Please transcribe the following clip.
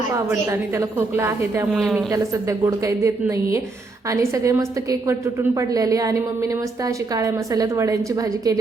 आवडतं आणि त्याला खोकला आहे, त्यामुळे मी त्याला सध्या गोड काही देत नाहीये. आणि सगळे मस्त केकवर तुटून पडलेले आणि मम्मीने मस्त अशी काळ्या मसाल्यात वड्यांची भाजी केली.